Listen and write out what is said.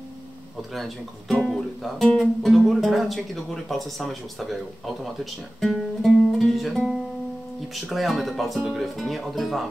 Od grania dźwięków do góry, tak? Bo do góry, grając dźwięki do góry, palce same się ustawiają automatycznie. Widzicie? I przyklejamy te palce do gryfu, nie odrywamy.